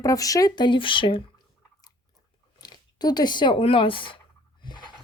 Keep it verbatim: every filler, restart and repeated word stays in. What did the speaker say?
Правши та лівши. Тут ось у нас.